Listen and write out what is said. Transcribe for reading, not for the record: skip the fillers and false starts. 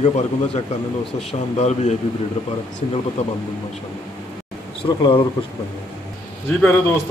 का पर कुंदा चेक कर लें दोस्तों, शानदार VIP breeder पर, सिंगल पत्ता बंद माशाअल्लाह, सुरख लाल और खुश्क पंजे। जी प्यारे दोस्तों।